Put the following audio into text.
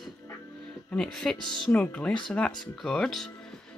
And it fits snugly, so that's good.